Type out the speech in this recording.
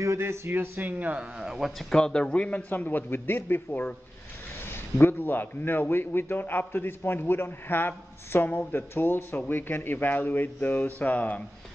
Do this using what's it called, the Riemann sum, what we did before. Good luck. No, we don't, up to this point, we don't have some of the tools so we can evaluate those.